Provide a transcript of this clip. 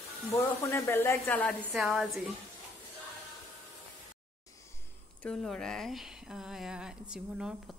বৰষুণে বেলেগ জ্বালা দিছে আৰু আজি। তো ল'ৰাই জীৱনৰ।